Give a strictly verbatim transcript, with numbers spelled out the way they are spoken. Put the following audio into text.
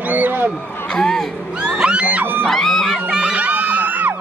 ที่ แฟนๆช่องสามของเรา